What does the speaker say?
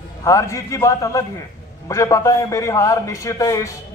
हार जीत की बात अलग है, मुझे पता है मेरी हार निश्चित है इस।